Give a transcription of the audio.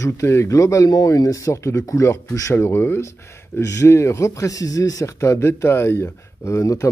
Ajouté globalement une sorte de couleur plus chaleureuse. J'ai reprécisé certains détails, notamment.